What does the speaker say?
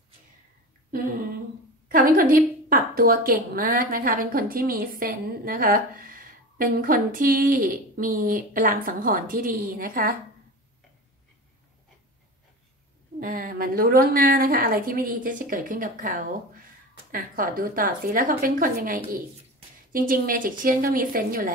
เขาเป็นคนที่ปรับตัวเก่งมากนะคะ เป็นคนที่มี sense นะคะ เป็นคนที่มีลางสังหรณ์ที่ดีนะคะ มันรู้ล่วงหน้านะคะ อะไรที่ไม่ดีจะเกิดขึ้นกับเขา อ่ะขอดูต่อสิแล้วเขาเป็นคนยังไงอีก จริงๆ Magician ก็มี sense อยู่แล้ว